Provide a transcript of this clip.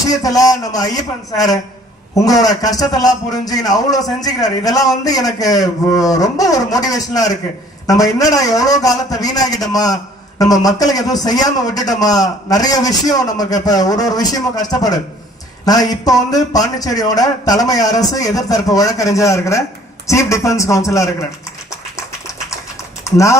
விஷயத்துல நம்ம ஐயப்பன் சார் உங்களோட கஷ்டத்தெல்லாம் புரிஞ்சு அவ்வளோ செஞ்சுக்கிறாரு. இதெல்லாம் வந்து எனக்கு ரொம்ப ஒரு மோட்டிவேஷனா இருக்கு. நம்ம என்னடா எவ்வளோ காலத்தை வீணாகிட்டோமா, நம்ம மக்களுக்கு எதுவும் செய்யாம விட்டுட்டோமா, நிறைய விஷயம் நமக்கு இப்ப ஒரு ஒரு விஷயமும் கஷ்டப்படுது. நான் இப்போ வந்து பாண்டிச்சேரியோட தலைமை அரசு எதிர்த்தரப்பு வழக்கறிஞரா இருக்கிறேன், சீஃப் டிஃபென்ஸ் கவுன்சிலா இருக்கிறேன். நான்.